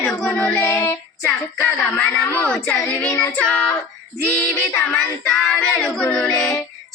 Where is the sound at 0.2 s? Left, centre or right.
Centre.